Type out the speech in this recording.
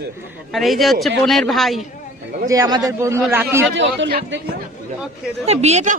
আর এই যে হচ্ছে বোনের ভাই, যে আমাদের বন্ধু রাকিব। বিয়েটা।